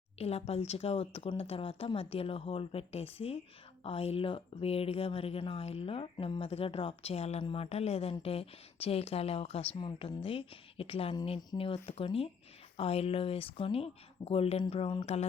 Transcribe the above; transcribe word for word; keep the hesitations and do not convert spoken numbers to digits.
ఇలా పలుచగా ఒత్తుకున్న తర్వాత మధ్యలో హోల్ పెట్టేసి ఆయిల్లో, వేడిగా మరిగిన ఆయిల్లో నెమ్మదిగా డ్రాప్ చేయాలన్నమాట. లేదంటే చేయి కాలే అవకాశం ఉంటుంది. ఇట్లా అన్నింటినీ ఒత్తుకొని ఆయిల్లో వేసుకొని golden brown colour.